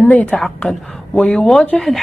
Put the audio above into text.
أنه يتعقل ويواجه.